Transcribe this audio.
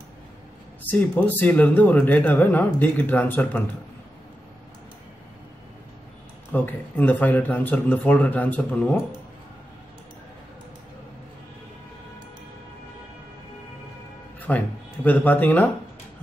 C இப்போ சிலேருந்து ஒரு டேட்டாவை நான் டிக்கு ட்ரான்ஸ்ஃபர் பண்ணுறேன். ஓகே, இந்த ஃபைலை ட்ரான்ஸ்ஃபர், இந்த ஃபோல்டரை ட்ரான்ஸ்ஃபர் பண்ணுவோம். ஃபைன். இப்போ இது பார்த்தீங்கன்னா